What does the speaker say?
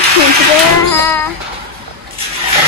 Nitwa.